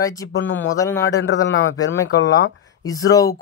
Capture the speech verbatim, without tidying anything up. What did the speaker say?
ஆராய்ச்சி பண்ணும் முதல் நாடுன்றதில் நாம் பெருமை கொள்ளலாம். இஸ்ரோவுக்கும்.